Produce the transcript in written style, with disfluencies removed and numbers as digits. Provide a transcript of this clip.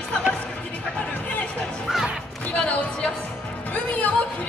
勇ましく切りかかる兵士たち。火花を散らし、海をも切り。